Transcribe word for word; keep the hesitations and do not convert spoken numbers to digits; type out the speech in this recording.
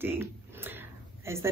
I started.